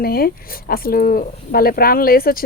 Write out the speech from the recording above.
అసలు భలే ప్రాణం లేసి వచ్చింది.